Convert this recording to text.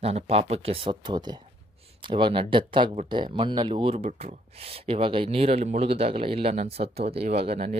ನಾನು ಪಾಪಕ್ಕೆ ಸತ್ತೋದೆ, ಇವಾಗ ನಾನು ಡೆತ್ ಆಗಿಬಿಟ್ಟೆ, ಮಣ್ಣಲ್ಲಿ ಊರ್ಬಿಟ್ರು, ಇವಾಗ ನೀರಲ್ಲಿ ಮುಳುಗಿದಾಗಲ ಇಲ್ಲ ನಾನು ಸತ್ತೋದೆ, ಇವಾಗ ನಾನು.